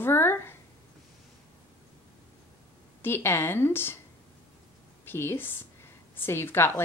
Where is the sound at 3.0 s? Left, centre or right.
Left.